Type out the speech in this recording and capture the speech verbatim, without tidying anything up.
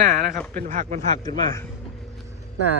หน้านะครับ เป็นผักเป็นผักขึ้นมา หน้า